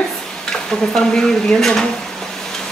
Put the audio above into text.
Porque están bien hirviendo, amor.